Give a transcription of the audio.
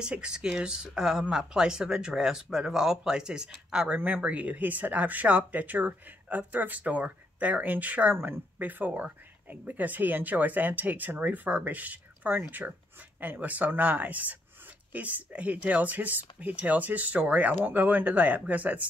Excuse my place of address, but of all places, I remember you. He said, I've shopped at your thrift store there in Sherman before, because he enjoys antiques and refurbished furniture, and it was so nice. He tells his story. I won't go into that because that's